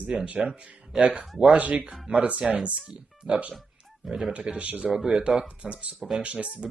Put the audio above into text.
Zdjęcie. Jak łazik marsjański. Dobrze. Nie będziemy czekać, aż się załaduje to. W ten sposób powiększę. Jest.